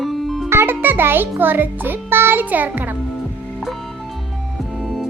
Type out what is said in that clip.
അടുത്തതായി കുറച്ച് പാല് ചേർക്കണം.